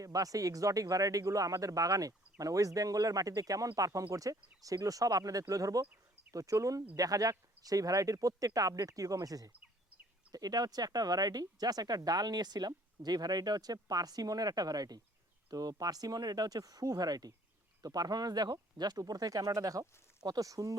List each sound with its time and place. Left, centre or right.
0.0 s speech: right